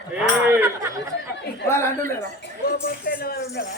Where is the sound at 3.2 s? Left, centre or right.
Left.